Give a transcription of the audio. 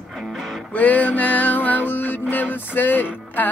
Well, now I would never say I